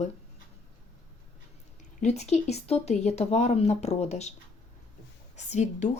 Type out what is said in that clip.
Людські істоти є товаром на продаж. Світ духа.